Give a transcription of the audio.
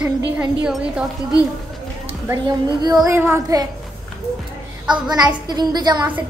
ठंडी ठंडी हो गई टॉफी भी, बड़ी अम्मी भी हो गई वहाँ पे। अब अपन आइसक्रीम भी जमा सकते।